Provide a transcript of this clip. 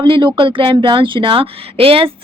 Local crime બ્રાન્ચના as.